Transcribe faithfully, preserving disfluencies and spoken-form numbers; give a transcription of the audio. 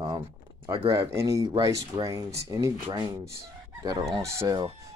Um, I grab any rice grains, any grains that are on sale.